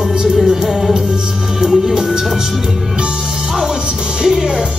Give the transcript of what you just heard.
Of your hands, and when you touched me, I was here.